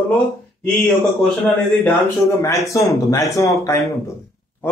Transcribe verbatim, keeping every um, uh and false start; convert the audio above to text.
లో ఈ యొక్క క్వశ్చన్ అనేది డామ్ షూర్ గా మాక్సిమం ఉంటుంది, maximum of time ఉంటుంది.